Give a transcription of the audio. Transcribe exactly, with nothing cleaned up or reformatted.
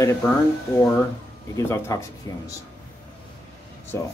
Let it burn, or it gives off toxic fumes. So.